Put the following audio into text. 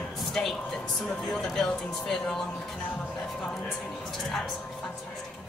state that some of the other buildings further along the canal have gone into, and it was just absolutely fantastic.